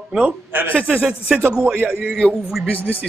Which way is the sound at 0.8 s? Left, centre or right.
Right.